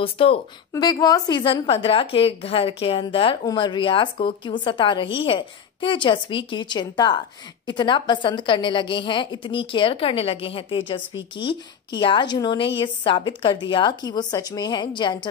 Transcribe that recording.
दोस्तों, big boss season 15 के घर के अंदर उमर रियाज को क्यों सता रही है तेजस्वी की चिंता? इतना पसंद करने लगे हैं, इतनी केयर करने लगे हैं तेजस्वी की कि आज उन्होंने ये साबित कर दिया कि वो सच में हैं।